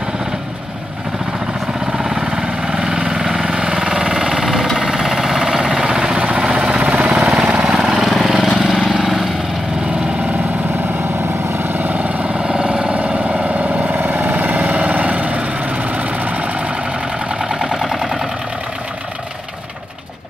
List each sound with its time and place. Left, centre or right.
1.9 s vehicle: centre
4.7 s a sound: centre
7.2 s vehicle: centre
11.5 s vehicle: right
17.4 s vehicle: centre